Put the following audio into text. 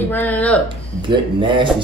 Running up. Good nasty.